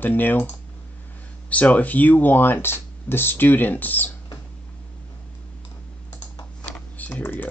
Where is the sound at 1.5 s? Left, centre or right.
Left.